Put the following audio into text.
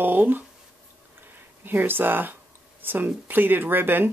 Here's some pleated ribbon.